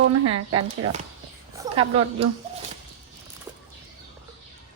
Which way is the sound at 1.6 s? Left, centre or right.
Centre.